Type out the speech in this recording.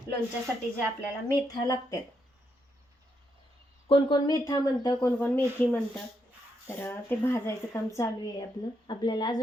लोणच्यासाठी जे आपल्याला मेथा लागतात, कोण कोण मेथा म्हणतं, कोण कोण मेथी म्हणतं, तर ते भाजायचं काम चालू आहे आपलं. आपल्याला अजून.